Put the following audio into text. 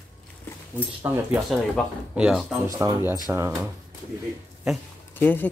Kunci stang ya biasa ya, Pak. Iya, kunci stang biasa. Sendiri. Sih.